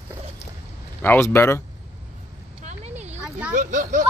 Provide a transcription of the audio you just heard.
That was better. How many Look, look, look.